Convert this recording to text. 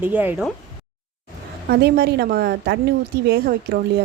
Ready ஆகிடும். அதே மாதிரி நம்ம தண்ணி ஊற்றி வேக வைக்கிறோம் இல்லையா?